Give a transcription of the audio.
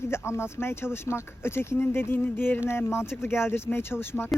Anlatmaya çalışmak, ötekinin dediğini diğerine mantıklı geldirtmeye çalışmak.